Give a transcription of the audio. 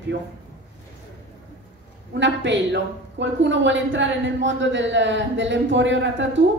Più. Un appello, qualcuno vuole entrare nel mondo dell'Emporio Ratatù?